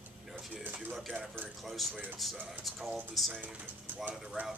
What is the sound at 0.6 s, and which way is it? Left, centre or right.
Speech, right.